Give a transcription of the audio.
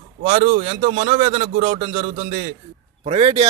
వారు ఎంతో మనోవేదనకు గురవటం జరుగుతుంది. ప్రైవేట్.